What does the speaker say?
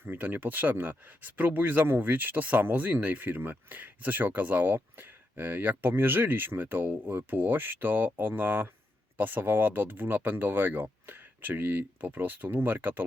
Mi to niepotrzebne. Spróbuj zamówić to samo z innej firmy. I co się okazało? Jak pomierzyliśmy tą półoś, to ona pasowała do dwunapędowego, czyli po prostu numer katalogowy.